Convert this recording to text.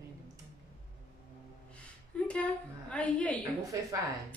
Okay, I hear you. Akufefani.